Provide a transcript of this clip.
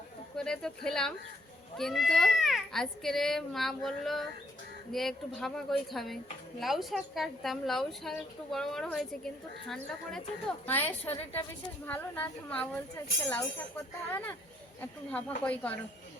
করে তো খেলাম, কিন্তু আজকের মা বলল যে একটু ভাপা কই খাবে। লাউ শাক কাটতাম, লাউ শাক একটু বড় বড় হয়েছে, কিন্তু ঠান্ডা পড়েছে তো মায়ের শরীরটা বিশেষ ভালো না, তো মা বলছে আজকে লাউ শাক করতে হবে না, একটু ভাপা কই করো।